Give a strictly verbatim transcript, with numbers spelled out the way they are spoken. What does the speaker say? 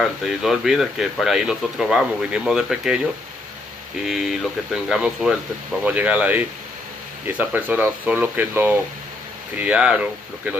Y no olvides que para ahí nosotros vamos, vinimos de pequeños y lo que tengamos suerte, vamos a llegar ahí. Y esas personas son los que nos criaron, los que nos